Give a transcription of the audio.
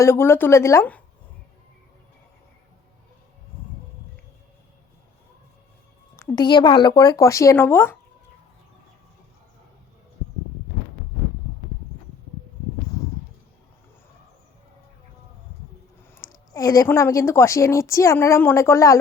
আলুগুলো তুলে দিলাম, দিয়ে ভালো করে কষিয়ে নেব। এই দেখুন আমি কিন্তু কষিয়ে নিচ্ছি। আপনারা মনে করলে আলু